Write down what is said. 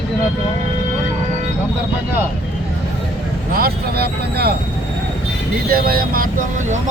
దినోత్సవం సందర్భంగా రాష్ట్ర వ్యాప్తంగా బీజేవైఎం ఆధ్వర్యంలో యువ.